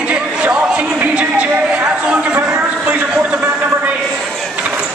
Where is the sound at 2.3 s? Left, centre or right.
Right.